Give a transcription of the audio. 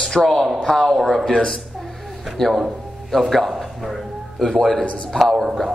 Strong power of just, you know, of God. Right. Is what it is. It's the power of God.